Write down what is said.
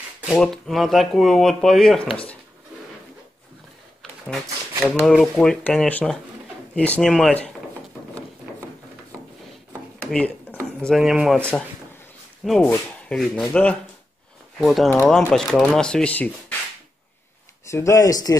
Вот на такую вот поверхность. Вот одной рукой, конечно, и снимать, и заниматься. Ну вот, видно, да? Вот она, лампочка у нас висит. Сюда, естественно,